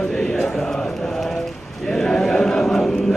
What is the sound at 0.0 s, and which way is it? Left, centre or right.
Chant, centre.